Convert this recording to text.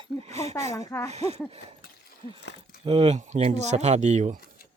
มีห้องใต้หลังคา เออ ยังสภาพดีอยู่